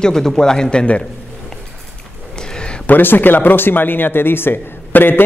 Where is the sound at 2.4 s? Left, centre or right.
Centre.